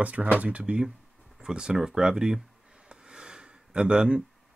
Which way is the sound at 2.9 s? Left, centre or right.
Right.